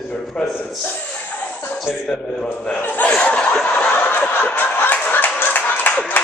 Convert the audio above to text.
Your presents. Take them and run now.